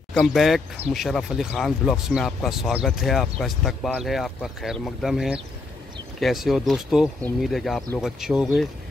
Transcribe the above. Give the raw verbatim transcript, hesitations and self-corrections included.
Welcome back, Musharraf Ali Khan blogs में आपका स्वागत है, आपका इस्तकबाल है, आपका खैर मकदम है। कैसे हो दोस्तों? उम्मीद है कि आप लोग अच्छे होंगे।